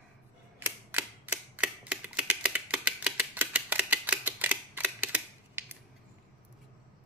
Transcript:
(no speech)